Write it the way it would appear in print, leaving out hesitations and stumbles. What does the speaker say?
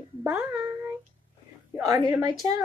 Bye. If you are new to my channel,